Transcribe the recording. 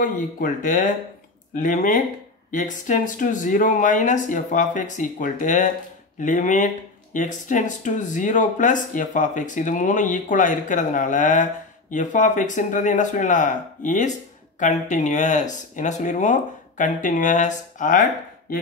Equal to limit x tends to 0 minus f of x equal to limit x tends to 0 plus f of x. இது மூணு ஈக்குவலாக இருக்கிறதுனால F of எக்ஸ்ன்றது என்ன சொல்லிடலாம்? Is continuous. என்ன சொல்லிடுவோம்? Continuous at.